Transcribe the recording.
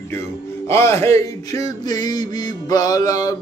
Do. I hate to leave you, but I'm